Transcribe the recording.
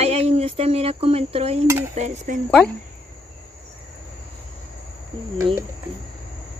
Ay, ay, usted mira cómo entró ahí mi Pérez. ¿Cuál? Negro.